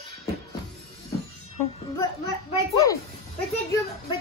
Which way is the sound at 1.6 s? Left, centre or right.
Centre.